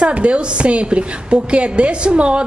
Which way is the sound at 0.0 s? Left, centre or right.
Right.